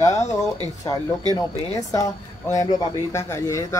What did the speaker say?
Echar lo que no pesa, por ejemplo, papitas, galletas.